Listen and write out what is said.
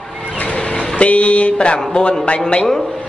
ទី9បាញ់មិញ។